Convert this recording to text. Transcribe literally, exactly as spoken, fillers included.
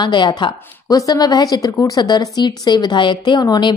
गया था। उस समय वह चित्रकूट सदर सीट से विधायक थे। उन्होंने।